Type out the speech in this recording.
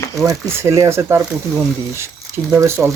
এবং একটি ছেলে আছে, তার প্রতিবন্ধী, ঠিকভাবে চলতে।